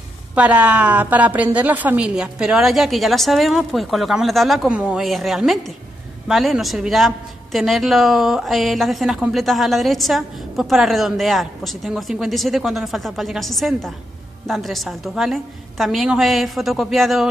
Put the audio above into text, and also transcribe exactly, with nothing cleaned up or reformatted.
Para, para aprender las familias, pero ahora ya que ya las sabemos, pues colocamos la tabla como es realmente, ¿vale? Nos servirá tener los, eh, las decenas completas a la derecha, pues para redondear. Pues si tengo cincuenta y siete, ¿cuánto me falta para llegar a sesenta? Dan tres saltos, ¿vale? También os he fotocopiado.